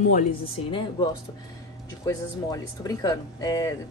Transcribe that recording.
Moles, assim, né? Eu gosto de coisas moles. Tô brincando.